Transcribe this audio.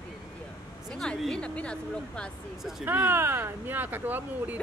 Naye nga Kibi. Bina asobola okupaasinga. Si kibi. Ah, myaka tewamuwulira.